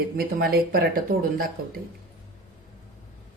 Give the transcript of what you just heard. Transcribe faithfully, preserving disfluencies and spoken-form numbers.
मी तुम्हाला एक पराठा तोडून दाखवते.